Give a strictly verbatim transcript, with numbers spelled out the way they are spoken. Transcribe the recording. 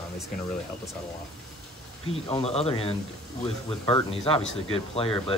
Um, it's gonna really help us out a lot. Pete, on the other end with, with Burton, he's obviously a good player, but